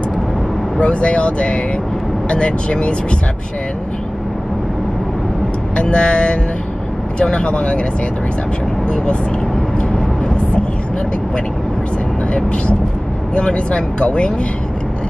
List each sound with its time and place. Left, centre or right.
0.7 s speech: left
5.8 s speech: left
13.3 s speech: left